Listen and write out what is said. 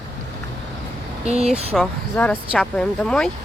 І що, зараз чапаємо домой.